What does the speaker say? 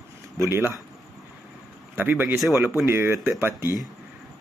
Boleh lah. Tapi bagi saya, walaupun dia third party.